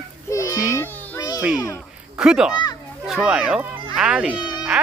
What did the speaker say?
TV 구독, 좋아요, 알림.